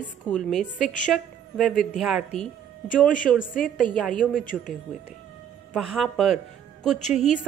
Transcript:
School में शिक्षक व विद्यार्थी जोर शोर से तैयारियों में जुटे हुए थे। वहां पर कुछ ही।